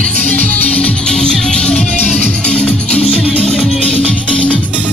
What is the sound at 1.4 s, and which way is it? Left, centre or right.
Music, left.